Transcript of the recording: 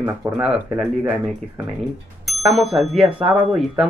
Jornadas de la Liga MX Femenil. Estamos al día sábado y estamos